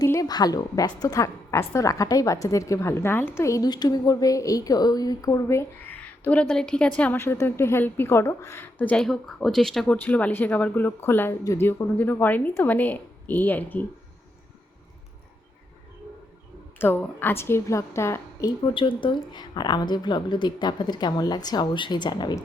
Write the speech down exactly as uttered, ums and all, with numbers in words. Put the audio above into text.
দিলে ভালো, ব্যস্ত থাক, ব্যস্ত রাখাটাই বাচ্চাদেরকে ভালো, নাহলে তো এই দুষ্টুমি করবে, এই ওই করবে। তো বললাম তাহলে ঠিক আছে, আমার সাথে তুমি একটু হেল্পই করো। তো যাই হোক, ও চেষ্টা করছিলো বালিশের কাভারগুলো খোলার, যদিও কোনোদিনও করেনি, তো মানে এই আর কি। তো আজকের ভ্লগটা এই পর্যন্তই। আর আমাদের ভ্লগগুলো দেখতে আপনাদের কেমন লাগছে অবশ্যই জানাবেন।